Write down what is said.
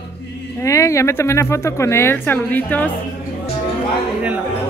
Ya me tomé una foto con él, saluditos. Mírenlo.